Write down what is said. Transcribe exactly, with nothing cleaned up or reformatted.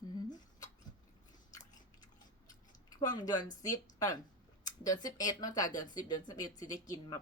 ช่วงเดือนสิบเอ่อเดือนสิบเอ็ดนอกจากเดือนสิบเดือนสิบเอ็ดสิได้กินแบบ